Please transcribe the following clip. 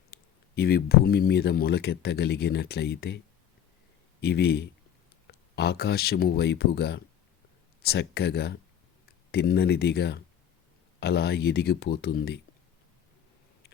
ఇవి భూమి మీద మొలకెత్తగలిగినట్లయితే ఇవి ఆకాశము వైపుగా చక్కగా తిన్ననిదిగా అలా ఎదిగిపోతుంది.